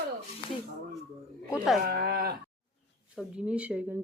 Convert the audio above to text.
কি কোথায় সব জিনিস এখানে।